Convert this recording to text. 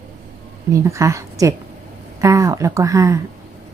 นี่นะคะ7 9แล้วก็5